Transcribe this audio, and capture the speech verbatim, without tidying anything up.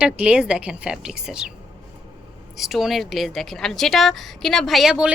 এটা গ্লেজ দেখেন ফ্যাব্রিক্সের, স্টোনের গ্লেজ দেখেন। আর যেটা কিনা ভাইয়া বলে।